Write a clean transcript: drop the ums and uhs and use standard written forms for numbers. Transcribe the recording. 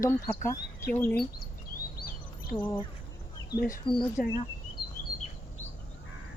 একদম ফাঁকা, কেউ নেই। তো বেশ সুন্দর জায়গা।